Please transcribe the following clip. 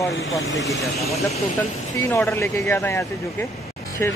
और भी पास लेके गया था, मतलब टोटल 3 ऑर्डर लेके गया था यहाँ से, जो कि 600।